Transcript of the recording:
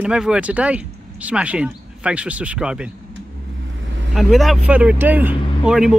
Them everywhere today. Smashing. Thanks for subscribing. And without further ado, or any more